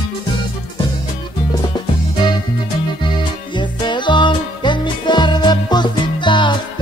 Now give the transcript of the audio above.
Y ese don que en mi ser depositaste.